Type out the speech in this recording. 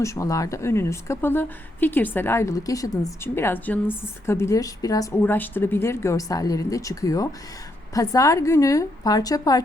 Konuşmalarda önünüz kapalı. Fikirsel ayrılık yaşadığınız için biraz canınızı sıkabilir, biraz uğraştırabilir görsellerinde çıkıyor. Pazar günü parça parça.